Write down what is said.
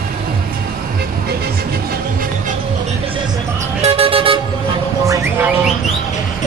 (no speech)